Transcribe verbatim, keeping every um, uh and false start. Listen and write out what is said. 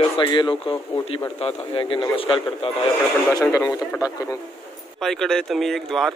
सगळे लोक ओटी भरतात आहे आणि नमस्कार करतात आहे. आपण पण दर्शन करून घेतो फटाक करून. इकडे तुम्ही एक द्वार.